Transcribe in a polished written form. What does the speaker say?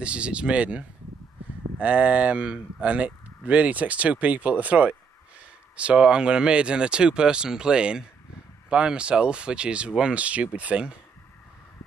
This is its maiden, and it really takes two people to throw it. So I'm going to maiden a two-person plane by myself, which is one stupid thing.